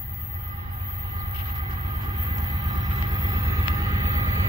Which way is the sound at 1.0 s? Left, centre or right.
Right.